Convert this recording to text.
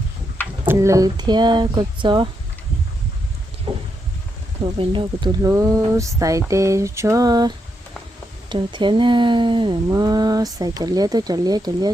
Lử thia có gió của bên đó của tôi lú xài tê cho rồi thế nè mà xài cho lia tôi cho lia cho lia.